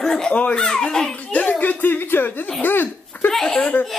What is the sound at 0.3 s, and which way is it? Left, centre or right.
Speech, left.